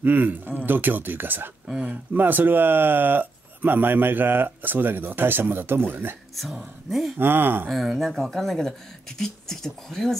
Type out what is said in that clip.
うん、度胸というかさ。まあそれは、まあ前々からそうだけど、大したもんだと思うよね。そうね。うん。うん、なんかわかんないけど、ピピッときて、これは。